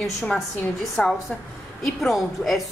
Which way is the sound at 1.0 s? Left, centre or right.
Centre.